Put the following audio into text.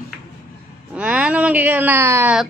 Ano man gyud na.